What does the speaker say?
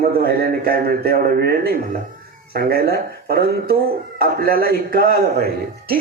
व्हायल्याने काय मिळते, एवढा वेळ नाही मला सांगायला, परंतु आपल्याला हे कळालं पाहिजे. ठीक.